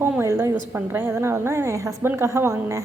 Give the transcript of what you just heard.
Oil தான் use பண்ணுறேன். எதனாலனா என் ஹஸ்பண்ட்காக வாங்கினேன்.